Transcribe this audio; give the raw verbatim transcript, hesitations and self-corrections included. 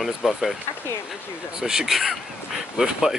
On this buffet. I can't with you though. So she can live life.